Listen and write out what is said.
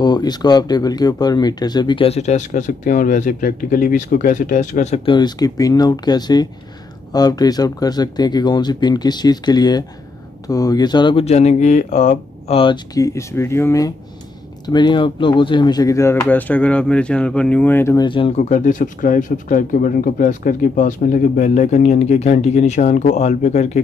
तो इसको आप टेबल के ऊपर मीटर से भी कैसे टेस्ट कर सकते हैं और वैसे प्रैक्टिकली भी इसको कैसे टेस्ट कर सकते हैं और इसकी पिन आउट कैसे आप ट्रेस आउट कर सकते हैं कि कौन सी पिन किस चीज़ के लिए है। तो ये सारा कुछ जानेंगे आप आज की इस वीडियो में। तो मेरी आप लोगों से हमेशा की तरह रिक्वेस्ट है, अगर आप मेरे चैनल पर न्यू आए तो मेरे चैनल को कर दे सब्सक्राइब। सब्सक्राइब के बटन को प्रेस करके पास में लगे बेल आइकन यानी कि घंटी के निशान को ऑल पे करके।